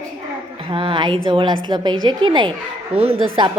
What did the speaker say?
हां, आई जवळ असलं पाहिजे की नाही? म्हणून जसं आपण.